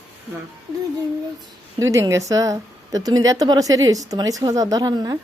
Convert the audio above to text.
না। 2 দিন গেছি। 2 দিন গেছো? তো তুমি যে এত বড় সেরি হয়েছো, তোমার স্কুলে যাওয়ার দরকার না?